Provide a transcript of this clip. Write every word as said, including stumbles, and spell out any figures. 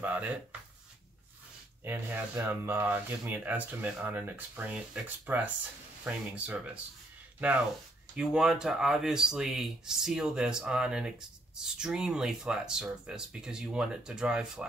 About it and had them uh, give me an estimate on an expre- express framing service. Now, you want to obviously seal this on an extremely flat surface because you want it to dry flat.